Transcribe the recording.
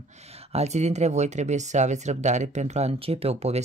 Alții dintre voi trebuie să aveți răbdare pentru a începe o poveste.